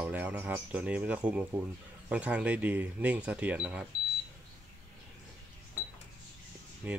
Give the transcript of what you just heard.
แล้วนะครับ ตัวนี้มันจะคุมอุณหภูมิค่อนข้างได้ดีนิ่งเสถียรนะครับ นี่